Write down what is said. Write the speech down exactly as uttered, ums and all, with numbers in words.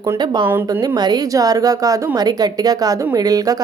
బాగుంటుంది. మరీ జారుగా కాదు, మరీ గట్టిగా కాదు, మిడిల్గా.